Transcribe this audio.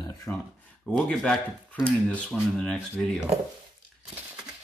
That trunk. But we'll get back to pruning this one in the next video.